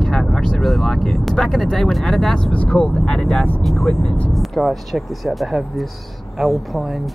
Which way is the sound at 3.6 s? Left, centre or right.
Centre.